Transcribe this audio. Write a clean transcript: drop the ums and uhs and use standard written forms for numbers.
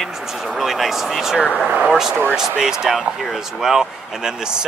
Which is a really nice feature. More storage space down here as well. And then the